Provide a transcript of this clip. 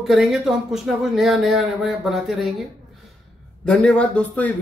करेंगे तो हम कुछ ना कुछ नया नया नया बनाते रहेंगे। धन्यवाद दोस्तों। ये।